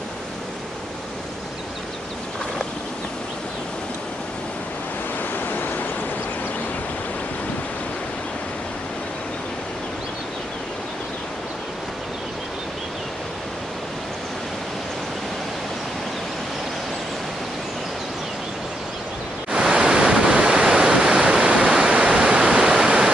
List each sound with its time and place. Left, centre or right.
5.3 s vehicle: left
19.5 s waves: centre
21.7 s pink noise: right
22.6 s waterfall: centre